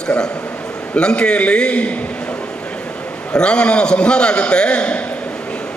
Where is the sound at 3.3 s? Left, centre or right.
Centre.